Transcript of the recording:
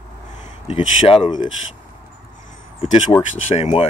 You can shadow this, but this works the same way.